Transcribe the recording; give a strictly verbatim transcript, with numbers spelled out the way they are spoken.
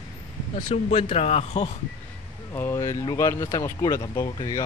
Hace un buen trabajo. O el lugar no es tan oscuro tampoco que digamos.